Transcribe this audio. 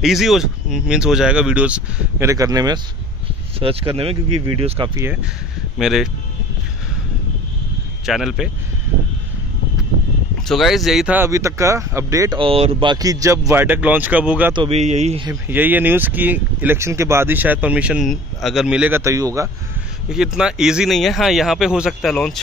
Easy हो means हो जाएगा वीडियोस मेरे करने में, सर्च करने में, क्योंकि वीडियोस काफ़ी है मेरे चैनल पे। सो गाइज यही था अभी तक का अपडेट। और बाकी जब वायडक्ट लॉन्च कब होगा तो अभी यही है न्यूज़ कि इलेक्शन के बाद ही शायद परमिशन अगर मिलेगा तभी होगा, क्योंकि इतना ईजी नहीं है। हाँ, यहाँ पे हो सकता है लॉन्च।